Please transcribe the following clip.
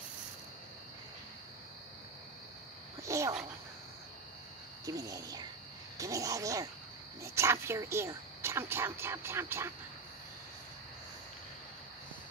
Give me that ear. Give me that ear. I'm gonna chop your ear. Chomp, chomp, chomp, chomp, chomp.